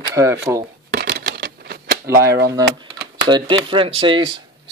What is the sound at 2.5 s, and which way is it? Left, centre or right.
Speech, centre.